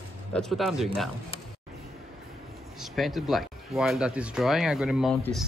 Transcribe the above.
That's what I'm doing now. It's painted black. While that is drying, I'm gonna mount this